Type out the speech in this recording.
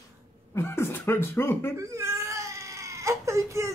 Start drooling. I can't.